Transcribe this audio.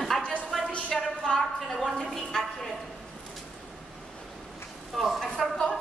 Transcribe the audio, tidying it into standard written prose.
I just want to share a part and I want to be accurate. Oh, I forgot.